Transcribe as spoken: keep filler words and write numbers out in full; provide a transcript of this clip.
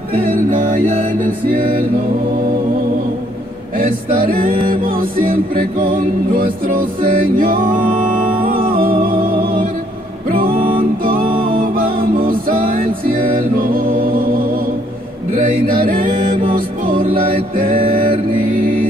Eterna allá en el cielo, estaremos siempre con nuestro Señor. Pronto vamos al cielo, reinaremos por la eternidad.